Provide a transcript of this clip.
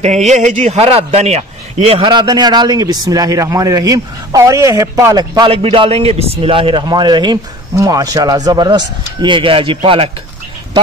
ये है जी हरा धनिया, ये हरा धनिया डाल देंगे बिस्मिल्लाहिर्रहमानिर्रहीम। और ये है पालक, पालक भी डाल देंगे बिस्मिल्लाहिर्रहमानिर्रहीम। माशाल्लाह जबरदस्त, ये गया जी पालक।